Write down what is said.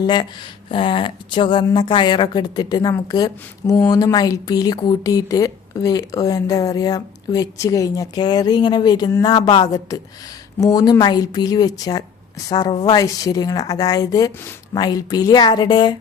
ചുവന്ന കയറൊക്കെ എടുത്തിട്ട് നമുക്ക് 3 മയിൽപ്പീലി കൂട്ടിയിട്ട് എന്താ പറയുക വെച്ച് കഴിഞ്ഞാൽ കയറി ഇങ്ങനെ വരുന്ന ആ ഭാഗത്ത് 3 മയിൽപ്പീലി വെച്ചാൽ സർവ്വ ഐശ്വര്യങ്ങൾ. അതായത് മയിൽപ്പീലി ആരുടെ?